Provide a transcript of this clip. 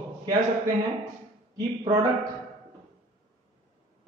कह सकते हैं कि प्रोडक्ट।